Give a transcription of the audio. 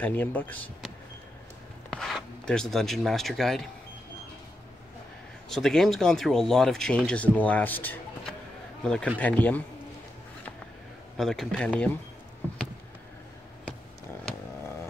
Compendium books. There's the Dungeon Master Guide. So the game's gone through a lot of changes in the last... Another compendium. Another compendium.